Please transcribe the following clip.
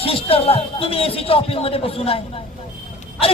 सिस्टरला तुम्ही एसीच्या ऑफिसमध्ये बसून आहे. अरे.